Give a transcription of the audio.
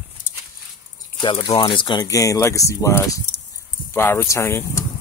that LeBron is going to gain legacy-wise by returning.